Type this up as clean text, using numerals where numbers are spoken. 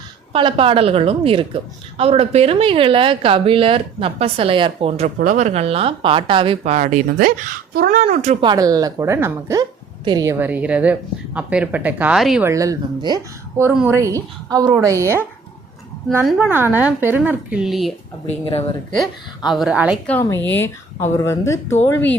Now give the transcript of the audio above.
பல பாடல்களும் இருக்குது. அவரோட பெருமைகளை கபிலர், நப்பசலையார் போன்ற புலவர்கள்லாம் பாட்டாவே பாடினது புறநானூற்று பாடலில் கூட நமக்கு தெரிய வருகிறது. அப்பேற்பட்ட காரி வள்ளல் ஒரு முறை அவருடைய நண்பனான பெருநற்கிள்ளி அப்படிங்கிறவருக்கு அவர் அழைக்காமையே அவர் தோல்வி.